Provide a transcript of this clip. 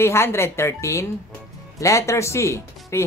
313. Letter C,